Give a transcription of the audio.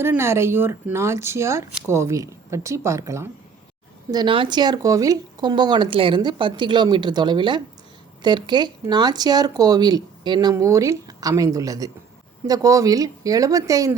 திருநறையூர் நாச்சியார் கோவில் பற்றி பார்க்கலாம். இந்த நாச்சியார் கோவில் கும்பகோணத்தில் இருந்து 10 கிலோமீட்டர் தொலைவில் தெற்கே நாச்சியார் கோவில் என்னும் ஊரில் அமைந்துள்ளது. இந்த கோவில் 75